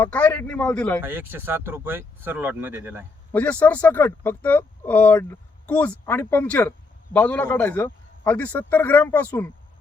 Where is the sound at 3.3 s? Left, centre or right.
Centre.